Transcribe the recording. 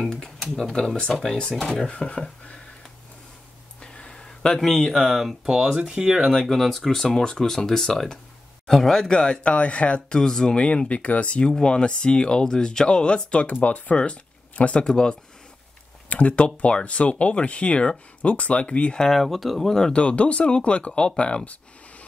Not gonna mess up anything here. Let me pause it here, and I'm gonna unscrew some more screws on this side. Alright guys, I had to zoom in because you wanna see all this. Oh, let's talk about first. Let's talk about the top part. So over here, looks like we have, what are those? Those are look like op amps.